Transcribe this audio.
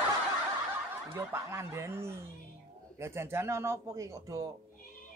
Iya, Pak, ngandani. Lah janjane ana apa ki kok do?